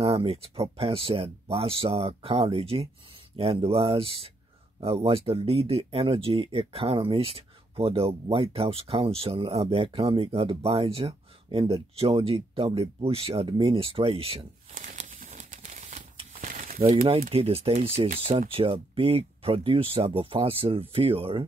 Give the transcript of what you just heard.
Economics professor at Vassar College and was the lead energy economist for the White House Council of Economic Advisors in the George W. Bush administration. The United States is such a big producer of fossil fuel.